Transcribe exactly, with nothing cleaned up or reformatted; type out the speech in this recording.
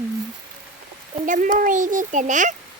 എന്റെ അമ്മ വീട്ടിൽ തന്നെ.